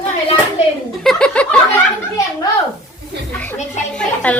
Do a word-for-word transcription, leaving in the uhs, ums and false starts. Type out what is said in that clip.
ให้ร้านเล่น เที่ยงเด้อ ไม่ใช่